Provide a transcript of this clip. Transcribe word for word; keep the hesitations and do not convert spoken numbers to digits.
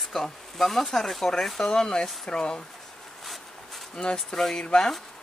Vamos a recorrer todo nuestro, nuestro hilván.